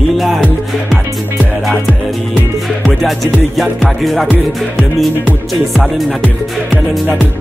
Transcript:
ይላል አትጠራጠሪ። ወዳጅ ልያል ካገር አገር ለምን ይቆጨኝ ሳልናገር ቀለል አድርግ።